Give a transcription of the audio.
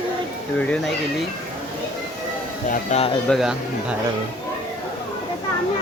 Video नाही केली. तर आता बघा बाहेर आलो.